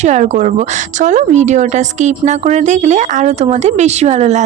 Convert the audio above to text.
Share করব। চলো ভিডিওটা স্কিপ না করে দেখলে আরও তোমাদের বেশি ভালো লাগবে।